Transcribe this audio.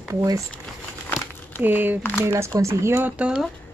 Pues me las consiguió todo.